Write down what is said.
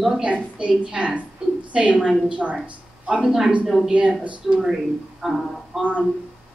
Look at state tests, say in language arts, oftentimes they'll give a story on